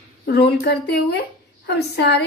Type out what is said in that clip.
Role करते हुए हम सारे।